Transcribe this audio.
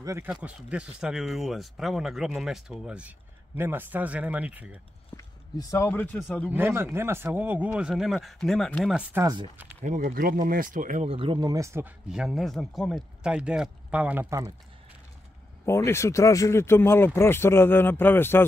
Gledaj kako su, gde su stavili ulaz, pravo na grobno mesto ulazi. Nema staze, nema ničega. I saobraćaj sad ugrožen. Nema sa ovog ulaza, nema staze. Evo ga grobno mesto, evo ga grobno mesto. Ja ne znam kome ta ideja pala na pamet. Oni su tražili tu malo prostora da naprave stazu.